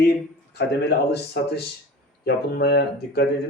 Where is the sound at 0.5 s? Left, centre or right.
Left.